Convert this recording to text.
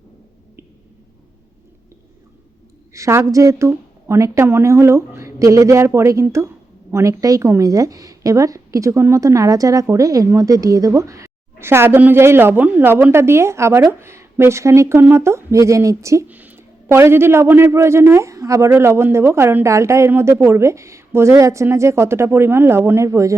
শাক যেহেতু অনেকটা মনে হলেও তেলে দেওয়ার পরে কিন্তু অনেকটাই কমে যায়। এবার কিছুক্ষণ মতো নাড়াচাড়া করে এর মধ্যে দিয়ে দেবো স্বাদ অনুযায়ী লবণ। লবণটা দিয়ে আবারও বেশ খানিকক্ষণ মতো ভেজে নিচ্ছি। পরে যদি লবণের প্রয়োজন হয় আবারও লবণ দেবো, কারণ ডালটা এর মধ্যে পড়বে, বোঝা যাচ্ছে না যে কতটা পরিমাণ লবণের প্রয়োজন।